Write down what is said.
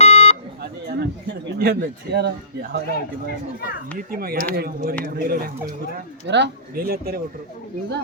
ಈ ಟೀಮಾಗ. ಬೇಲೆ ಒಟ್ರು.